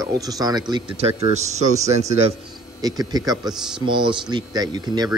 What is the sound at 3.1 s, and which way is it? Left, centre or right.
Speech, centre.